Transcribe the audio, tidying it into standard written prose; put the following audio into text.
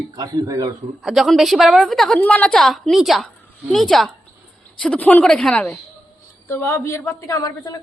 কাশি হয়ে গেল শুরু। আর যখন বেশি বাড়াবাড়ি হবে তখন মানা চা নিচা নিচা, শুধু ফোন করে ঘানাবে। তোর বাবা বিয়ের পর থেকে আমার পেছনে।